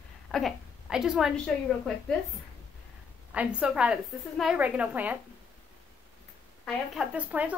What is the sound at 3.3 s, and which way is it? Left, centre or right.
A woman's voice, centre.